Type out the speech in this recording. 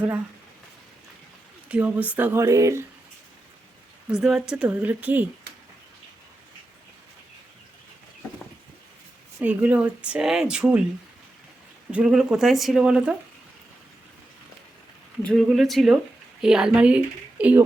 বন্ধুরা, কী অবস্থা ঘরের, বুঝতে পারছো তো? এগুলো কি? এইগুলো হচ্ছে ঝুল। ঝুলগুলো কোথায় ছিল বলো তো? ঝুলগুলো ছিল এই আলমারির এই।